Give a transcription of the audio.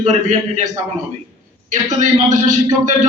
করে বিএমটিটি স্থাপন হবে। ইবতেদায়ী মাদ্রাসা শিক্ষকদের।